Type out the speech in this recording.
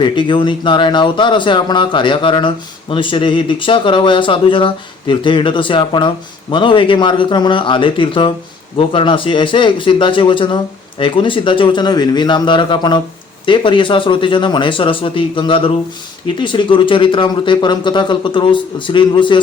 भेटी घेऊन नारायण अवतार असे आपणा कार्याकारण मनुष्यदेही दीक्षा करावया साधूजना तीर्थे हिंडत असे आपण मनोवेगे मार्गक्रमण आले तीर्थ गोकर्णासी ऐसे सिद्धाचे वचन ऐकून सिद्धाचे वचन विनवी नामधारक आपण ते परियसा श्रोतेजन म्हणे सरस्वती गंगाधरू. इति श्री गुरुचरित्रामृते परमकथा कल्पतरो श्री नृसिंह.